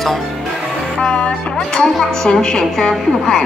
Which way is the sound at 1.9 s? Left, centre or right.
Centre.